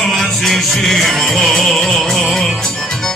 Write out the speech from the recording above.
Dolazi život.